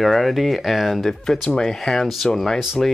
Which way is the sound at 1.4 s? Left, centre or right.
Centre.